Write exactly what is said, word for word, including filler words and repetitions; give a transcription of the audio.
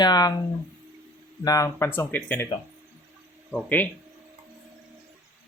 Ng, ng pansungkit ganito. Okay?